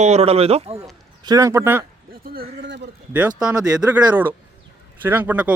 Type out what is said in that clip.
Road ಅಲ್ವಾ ಇದು? ಶ್ರೀರಂಗಪಟ್ಟಣ ದೇವಸ್ಥಾನದ ಎದುರುಗಡೆ ರೋಡು, ಶ್ರೀರಂಗಪಟ್ಟಣಕ್ಕೆ.